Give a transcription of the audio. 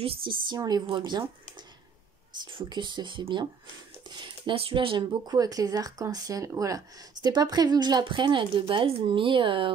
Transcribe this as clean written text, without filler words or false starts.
Juste ici, on les voit bien. Si le focus se fait bien. Là, celui-là, j'aime beaucoup avec les arcs-en-ciel. Voilà. C'était pas prévu que je la prenne de base, mais